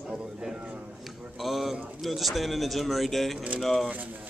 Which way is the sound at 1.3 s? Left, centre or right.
Centre.